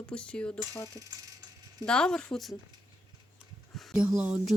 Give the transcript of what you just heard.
Пустю його до хати. Да, Варфуцин? Вдягла.